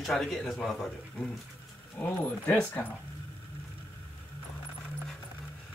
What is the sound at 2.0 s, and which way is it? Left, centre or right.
Speech, centre.